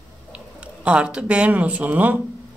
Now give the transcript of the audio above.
Artı B'nin uzunluğu.